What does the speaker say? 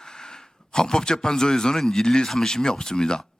헌법재판소에서는 1, 2, 3심이 없습니다.